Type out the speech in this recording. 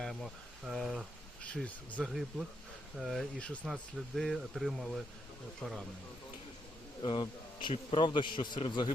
Маємо 6 загиблих і 16 людей отримали поранення. Чи правда, що серед загиблих